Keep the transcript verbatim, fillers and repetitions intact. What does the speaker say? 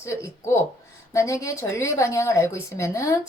수 있고, 만약에 전류의 방향을 알고 있으면은